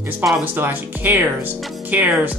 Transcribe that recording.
His father still actually cares